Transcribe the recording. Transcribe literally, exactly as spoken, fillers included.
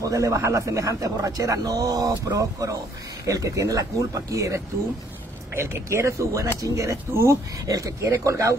Poderle bajar la semejante borrachera. No, Prócoro, el que tiene la culpa aquí eres tú. El que quiere su buena chinga eres tú. El que quiere colgado.